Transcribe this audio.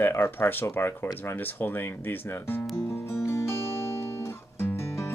That are partial bar chords where I'm just holding these notes.